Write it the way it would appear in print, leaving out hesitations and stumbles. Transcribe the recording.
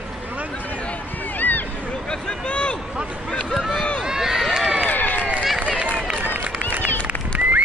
Go to the ball! Go to the ball!